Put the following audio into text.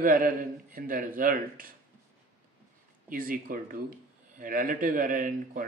Error in the result is equal to relative error in